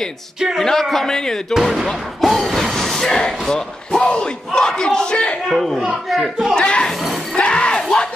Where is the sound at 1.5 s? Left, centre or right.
Centre.